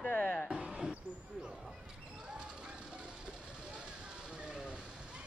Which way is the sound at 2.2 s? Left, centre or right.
Right.